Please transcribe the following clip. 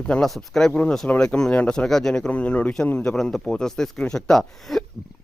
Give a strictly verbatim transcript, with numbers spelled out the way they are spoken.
चॅनलला सबस्क्राईब करून असलं आयकॉन म्हणजे असं नका, जेणेकरून म्हणजे नोटिफिकेशन तुमच्यापर्यंत पोहोचत असते. करू शकता.